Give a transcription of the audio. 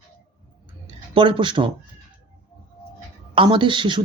পরের প্রশ্ন, আমাদের শিশু।